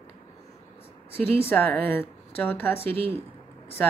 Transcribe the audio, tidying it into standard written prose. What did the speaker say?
चौथा श्री।